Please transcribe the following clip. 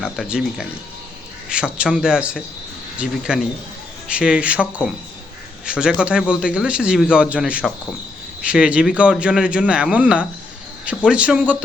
না তার জীবিকা নিয়ে, স্বচ্ছন্দে আছে জীবিকা নিয়ে, সে সক্ষম। সোজা কথায় বলতে গেলে সে জীবিকা অর্জনে সক্ষম। সে জীবিকা অর্জনের জন্য এমন না সে পরিশ্রম করতে।